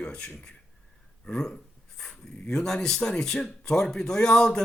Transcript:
Çünkü. Yunanistan için torpidoyu aldın.